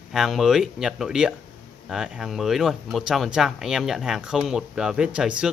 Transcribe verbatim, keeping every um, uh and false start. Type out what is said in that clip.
Hàng mới Nhật nội địa. Đấy, hàng mới luôn, một trăm phần trăm. Anh em nhận hàng không một uh, vết trầy xước.